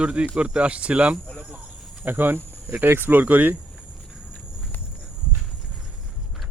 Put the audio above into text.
করতে আসছিলাম, এখন এটা এক্সপ্লোর করি।